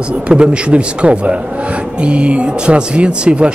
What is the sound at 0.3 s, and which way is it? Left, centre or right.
Speech, right.